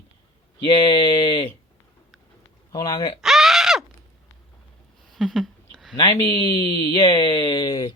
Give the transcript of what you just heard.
ယေဟုတ်လာခဲ့အာနိုင်ပြီယေ။